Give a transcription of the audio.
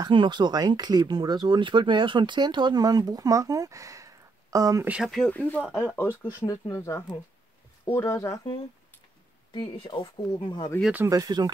Sachen noch so reinkleben oder so. Und ich wollte mir ja schon 10.000 Mal ein Buch machen. Ich habe hier überall ausgeschnittene Sachen. Oder Sachen, die ich aufgehoben habe. Hier zum Beispiel so ein